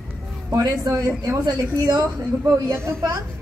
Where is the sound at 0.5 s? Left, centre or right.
Right.